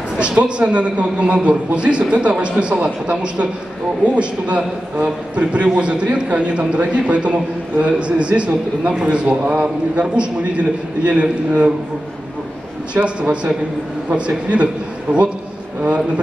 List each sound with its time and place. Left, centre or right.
0.4 s a man's voice: right
12.9 s a man's voice: right